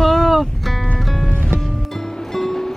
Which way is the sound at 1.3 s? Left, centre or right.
Right.